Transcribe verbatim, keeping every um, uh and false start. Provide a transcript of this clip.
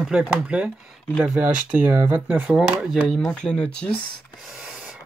Complet, complet. Il avait acheté euh, vingt-neuf euros. Il y a- il manque les notices.